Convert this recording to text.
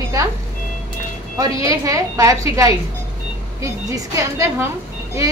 का। और ये है बायोप्सी गाइड कि जिसके अंदर हम ये।